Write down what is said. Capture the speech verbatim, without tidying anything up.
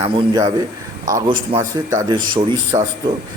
কেমন যাবে আগস্ট মাসে তাদের শরীর স্বাস্থ্য।